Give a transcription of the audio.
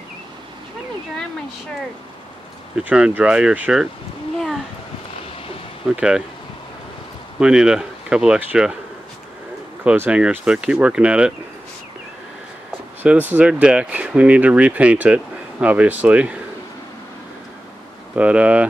I'm trying to dry my shirt. You're trying to dry your shirt? Yeah. Okay. We need a couple extra clothes hangers, but keep working at it. So this is our deck. We need to repaint it, obviously. But